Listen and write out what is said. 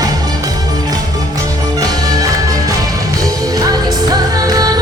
아직 사랑하고.